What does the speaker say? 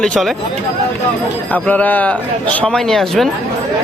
চলে। আপনারা সময় নিয়ে আসবেন।